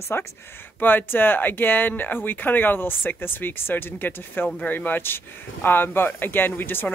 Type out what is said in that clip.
Sucks. But again, we kind of got a little sick this week, so didn't get to film very much. But again, we just want